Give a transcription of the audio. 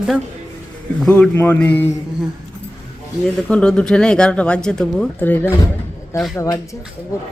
Good morning. এই দেখুন রোদ উঠে নেই, 11টা বাজছে, তবু তো 11টা বাজছে তবু।